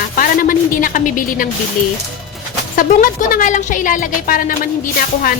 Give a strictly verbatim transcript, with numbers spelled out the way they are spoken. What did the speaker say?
Para naman hindi na kami bili ng bili. Sa bungad ko na nga lang siya ilalagay para naman hindi na ako hanap.